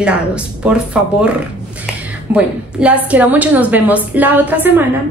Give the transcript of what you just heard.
Lados, por favor. Bueno, las quiero mucho, nos vemos la otra semana.